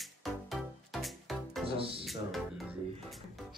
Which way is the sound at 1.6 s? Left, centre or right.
Centre.